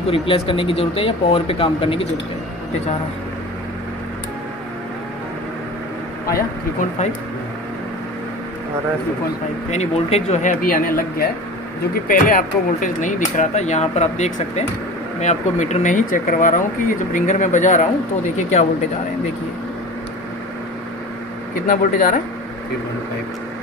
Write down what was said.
को रिप्लेस करने की ज़रूरत है या पावर पे काम करने की ज़रूरत है। वोल्टेज आ रहा है, आया 3.5, 3.5, यानी वोल्टेज जो है अभी आने लग गया है, जो कि पहले आपको वोल्टेज नहीं दिख रहा था। यहाँ पर आप देख सकते हैं, मैं आपको मीटर में ही चेक करवा रहा हूँ कि ये जब रिंगर में बजा रहा हूँ तो देखिए क्या वोल्टेज आ रहे हैं। देखिए कितना वोल्टेज आ रहा है, 3.5।